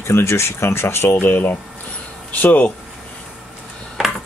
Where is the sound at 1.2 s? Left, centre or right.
Left.